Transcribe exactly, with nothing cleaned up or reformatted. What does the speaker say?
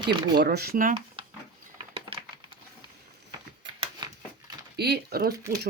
Борошна. І розпушувач.